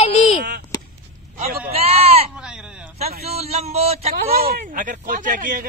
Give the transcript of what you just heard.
ली। अब क्या सबसे लंबो छक्को। अगर कोचा की।